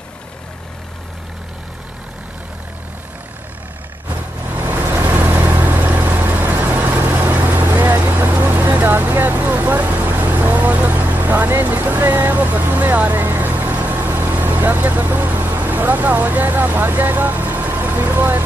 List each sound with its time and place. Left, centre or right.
4.6 s vehicle: right